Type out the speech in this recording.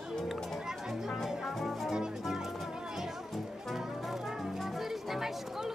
Co když nemáš školu?